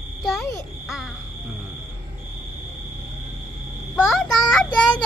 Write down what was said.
Trái à. Ừ. Bố tao.